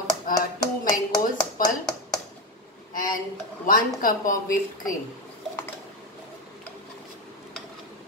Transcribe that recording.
2 mangoes pulp and 1 cup of whipped cream.